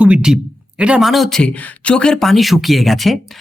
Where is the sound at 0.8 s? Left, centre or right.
Centre.